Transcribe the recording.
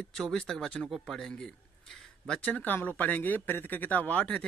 24 तक वचनों को पढ़ेंगे। वचन का हम लोग पढ़ेंगे प्रेरित की किताब 8।